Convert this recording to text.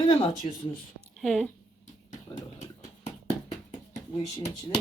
Böyle mi açıyorsunuz? He. Hadi bakalım. Bu işin içine.